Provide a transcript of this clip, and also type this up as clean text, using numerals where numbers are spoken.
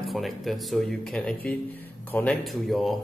Connector, so you can actually connect to your